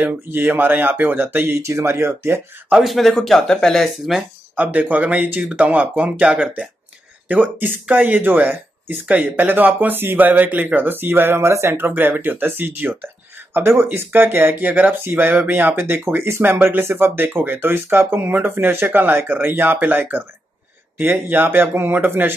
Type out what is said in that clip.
ये हमारा यहाँ पे हो जाता है, यही चीज हमारी होती है। अब इसमें देखो क्या होता है पहले इसमें, अब देखो अगर मैं ये चीज बताऊं आपको हम क्या करते हैं। देखो इसका ये जो है, इसका ये पहले तो आपको CYY click कर दो, CYY हमारा centre of gravity होता है, CG होता है। अब देखो इसका क्या है कि अगर आप CYY पे यहाँ पे देखोगे, इस मेंबर के लिए सिर्फ आप देखोगे तो इसका आपको moment of inertia कहाँ लाई कर रहा है, यहाँ पे लाई कर रहा है, ठीक है। यहाँ पे आपको moment of inertia.